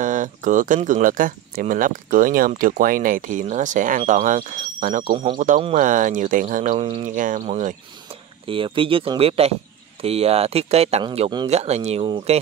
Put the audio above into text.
cửa kính cường lực á, thì mình lắp cái cửa nhôm trượt quay này thì nó sẽ an toàn hơn và nó cũng không có tốn nhiều tiền hơn đâu nha mọi người. Thì phía dưới căn bếp đây thì thiết kế tận dụng rất là nhiều cái.